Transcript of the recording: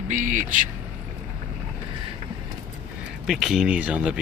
Beach. Bikinis on the beach.